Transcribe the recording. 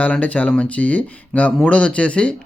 చాలా అంటే చాలా మంచివి. ఇంకా మూడోది వచ్చేసి.